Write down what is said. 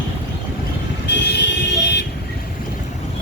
(no speech)